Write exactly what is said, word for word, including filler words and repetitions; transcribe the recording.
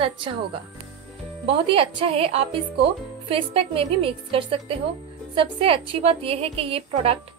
अच्छा होगा। बहुत ही अच्छा है। आप इसको फेस पैक में भी मिक्स कर सकते हो। सबसे अच्छी बात यह है कि ये प्रोडक्ट।